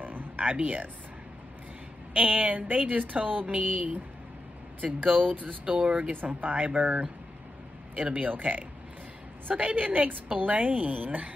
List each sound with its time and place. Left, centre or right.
0.0 s a sound: right
0.6 s a woman's voice: right
2.1 s a woman's voice: right
6.2 s a woman's voice: right